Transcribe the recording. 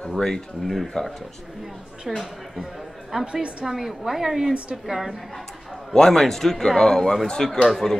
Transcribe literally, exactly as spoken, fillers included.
Great new cocktails. Yeah, true. And please tell me, why are you in Stuttgart? Why am I in Stuttgart? Yeah. Oh, I'm in Stuttgart for the